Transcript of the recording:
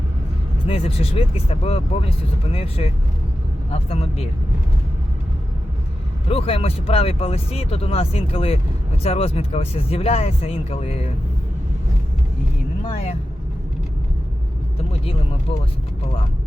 Знизивши швидкість або повністю зупинивши автомобіль. Рухаємось у правій полосі. Тут у нас інколи оця розмітка ось з'являється, інколи її немає. Тому ділимо полосу пополам.